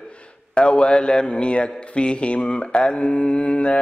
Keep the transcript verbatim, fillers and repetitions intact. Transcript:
أولم يكفهم أنا.